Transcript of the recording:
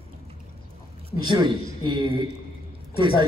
2種類掲載。